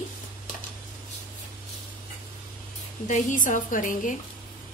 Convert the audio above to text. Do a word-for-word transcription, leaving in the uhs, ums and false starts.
दही सर्व करेंगे।